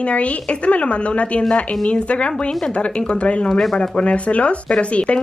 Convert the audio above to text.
Este me lo mandó una tienda en Instagram. Voy a intentar encontrar el nombre para ponérselos. Pero sí, tengo